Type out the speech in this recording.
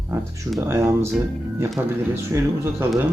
Artık şurada ayağımızı yapabiliriz. Şöyle uzatalım.